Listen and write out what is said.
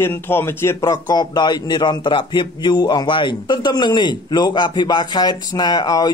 ធម្មជាតិប្រកបដោយនិរន្តរភាពយូរអង្វែង។ ទន្ទឹមនឹងនេះ លោកអភិបាលខេត្តស្នើឲ្យ